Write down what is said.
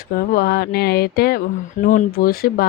నేనైతే నూనె పూసి బాగా.